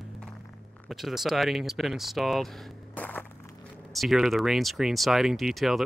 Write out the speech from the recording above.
Much of the siding has been installed. See here the Rainscreen siding detail that